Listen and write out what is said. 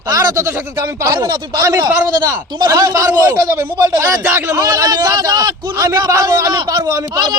আরে তত শক্তি আমি পারবো। পারবে না, তুমি পারবে না। আমি পারবো দাদা, তোমার আমি পারবো। মোবাইলটা যাবে, মোবাইলটা যাবে। আরে যাক না মোবাইল, আমি আরে দাদা, কোনো আমি পারবো, আমি পারবো, আমি পারবো।